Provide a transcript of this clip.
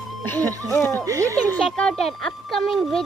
You can check out our upcoming video.